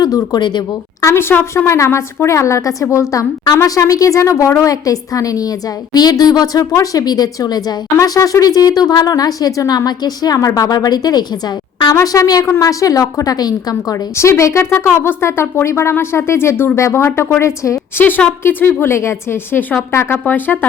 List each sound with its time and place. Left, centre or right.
0.0 s speech: left
1.0 s a woman's voice: left
8.0 s speech: left
12.0 s speech: left
13.9 s a woman's voice: left
17.9 s a woman's voice: left
19.9 s a woman's voice: left
20.2 s speech: left